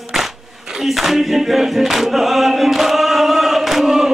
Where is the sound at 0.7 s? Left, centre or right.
Centre.